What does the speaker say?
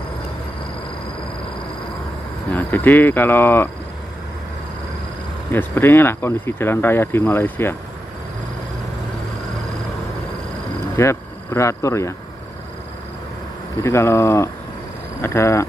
Nah, jadi kalau ya seperti inilah kondisi jalan raya di Malaysia. Dia beratur ya. Jadi kalau ada